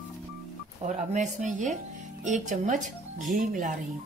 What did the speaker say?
और अब मैं इसमें ये 1 चम्मच घी मिला रही हूँ।